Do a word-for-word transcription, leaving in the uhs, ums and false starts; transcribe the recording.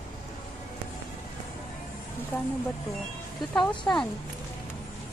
Magkano ba to? two thousand.